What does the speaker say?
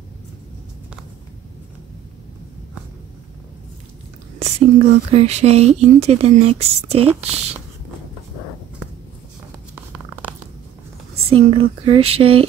Single crochet into the next stitch, single crochet.